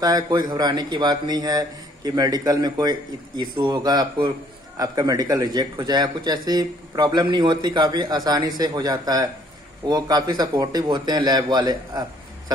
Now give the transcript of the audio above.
है, कोई घबराने की बात नहीं है कि मेडिकल में कोई इशू होगा, आपको आपका मेडिकल रिजेक्ट हो जाएगा, कुछ ऐसी प्रॉब्लम नहीं होती, काफ़ी आसानी से हो जाता है। वो काफ़ी सपोर्टिव होते हैं लैब वाले।